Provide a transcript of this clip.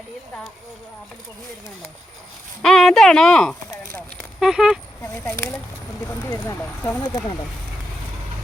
ആ, അതാണോ? ആഹാ. ചെറിയ തൈകൾ പൊന്തി പൊന്തി വരുന്നുണ്ടോ? ചുമന്ന് നിൽക്കുന്നുണ്ടോ?